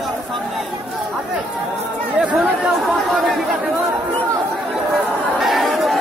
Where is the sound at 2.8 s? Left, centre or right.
Centre.